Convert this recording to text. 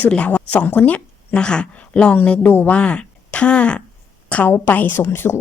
สุดแล้วสองคนเนี้ยนะคะ ลองนึกดูว่าถ้า เขาไปสมสู่